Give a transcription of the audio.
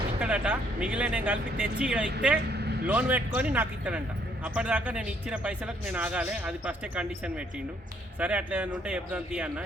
ఇస్తాడట, మిగిలిన నేను కలిపి తెచ్చి ఇక్కడ ఇస్తే లోన్ పెట్టుకొని నాకు ఇస్తాడంట. అప్పటిదాకా నేను ఇచ్చిన పైసలకు నేను ఆగాలి, అది ఫస్టే కండిషన్ పెట్టిండు. సరే అట్లా ఏదైనా ఉంటే చెప్దాం తీ అన్న.